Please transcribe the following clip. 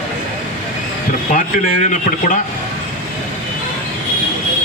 సరే, పార్టీలు ఏదైనప్పటికీ కూడా.